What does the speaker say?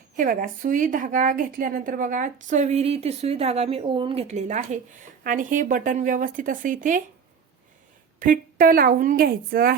हे बघा, सुई धागा घेतल्यानंतर बघा चवेरी ते सुई धागा मी ओवून घेतलेला आहे आणि हे बटन व्यवस्थित असं इथे फिट्ट लावून घ्यायचं आहे.